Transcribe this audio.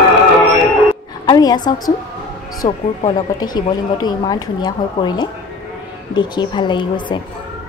আৰু এয়া চাওকচোন, চকুৰ পলকতে শিৱলিংগটো ইমান ধুনীয়া হৈ পৰিলে, দেখিয়ে ভাল লাগি গৈছে।